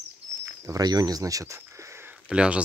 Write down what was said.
В районе, значит, пляжа.